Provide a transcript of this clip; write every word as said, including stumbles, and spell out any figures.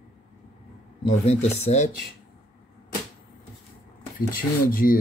noventa e sete. Fitinha de